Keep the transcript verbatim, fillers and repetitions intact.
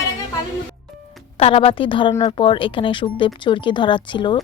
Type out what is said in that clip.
তারাবাতি ধরানোর পর এখানে সুখদেব চরকি ধরাচ্ছিল।